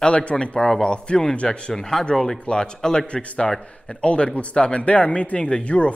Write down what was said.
Electronic power valve, fuel injection, hydraulic clutch, electric start, and all that good stuff. And they are meeting the Euro